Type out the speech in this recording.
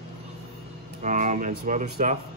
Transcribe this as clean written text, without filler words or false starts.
And some other stuff.